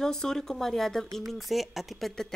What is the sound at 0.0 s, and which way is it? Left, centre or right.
Speech, centre.